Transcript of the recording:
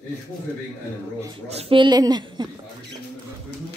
Ich rufe wegen einem Rolls Royce. Spielen.